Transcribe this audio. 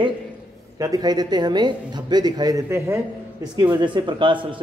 क्या दिखाई देते हैं हमें? धब्बे दिखाई देते हैं। इसकी वजह से प्रकाश।